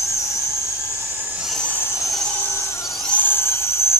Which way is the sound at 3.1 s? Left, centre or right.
Left.